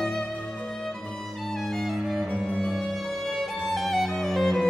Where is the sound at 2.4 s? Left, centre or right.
Centre.